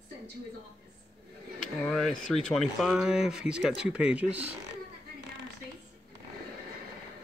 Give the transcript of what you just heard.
Sent to his office. All right, 325. He's got 2 pages.